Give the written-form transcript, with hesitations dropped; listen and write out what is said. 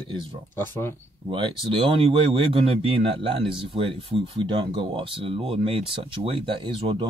Israel. That's right. Right? So the only way we're going to be in that land is if we don't go off. So the Lord made such a way that Israel don't.